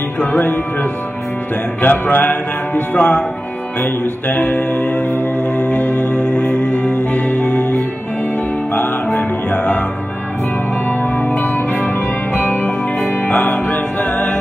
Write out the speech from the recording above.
Courageous, stand upright and be strong. May you stay forever young. Forever.